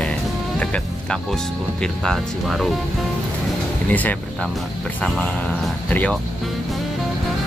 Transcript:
Dekat kampus Untirta Ciwaru. Ini saya bersama Trio.